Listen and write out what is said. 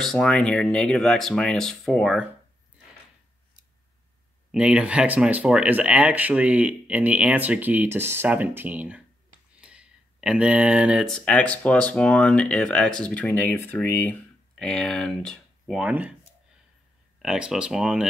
Line here, negative x minus 4. Negative x minus 4 is actually in the answer key to 17. And then it's x plus 1 if x is between negative 3 and 1. X plus 1.